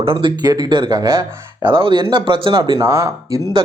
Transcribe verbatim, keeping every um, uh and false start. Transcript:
தொடர்ந்து கேட்டுக்கிட்டே இருக்காங்க. அதாவது என்ன பிரச்சனை அப்படின்னா, இந்த